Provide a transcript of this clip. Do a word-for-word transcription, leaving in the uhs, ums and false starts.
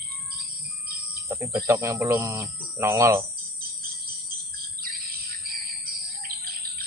Tapi betoknya belum nongol.